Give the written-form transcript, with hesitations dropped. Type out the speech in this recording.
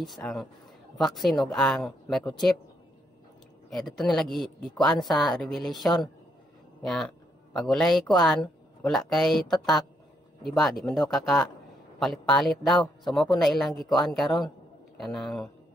Ang vaccine ug ang microchip. Eh dito nila gikuan sa Revelation nga pag walay kuan, wala kay tatak, di ba? Di man daw kaka palit-palit daw. So mao po na ilang gikuan karon kanang.